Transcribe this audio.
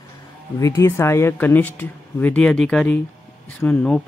विधि सहायक कनिष्ठ विधि अधिकारी, इसमें 9।